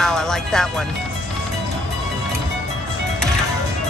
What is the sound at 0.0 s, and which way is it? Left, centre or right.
Speech, centre.